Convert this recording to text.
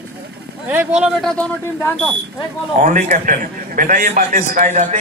एक बोलो बेटा, दोनों टीम ध्यान दो, एक बोलो। ओनली कैप्टन बेटा, ये बातें सिखाई जाती।